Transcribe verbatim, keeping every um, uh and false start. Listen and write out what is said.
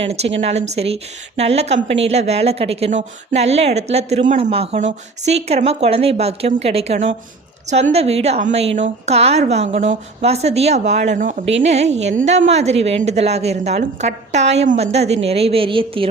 நினச்சிங்கனாலும் சரி, நல்ல கம்பெனியில் வேலை கிடைக்கணும், நல்ல இடத்துல திருமணமாகணும், சீக்கிரமாக குழந்தை பாக்கியம் கிடைக்கணும், சொந்த வீடு அமையணும், கார் வாங்கணும், வசதியாக வாழணும் அப்படின்னு எந்த மாதிரி வேண்டுதலாக இருந்தாலும் கட்டாயம் வந்து அது நிறைவேறியே தீரும்.